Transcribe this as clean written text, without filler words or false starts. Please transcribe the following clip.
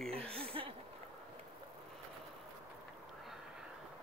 Yes.